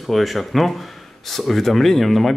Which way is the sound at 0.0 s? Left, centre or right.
Centre.